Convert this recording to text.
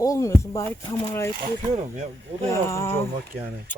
Olmuyorsun. Bari kamerayı tut. Bakıyorum ya. O da Ya. yardımcı olmak yani.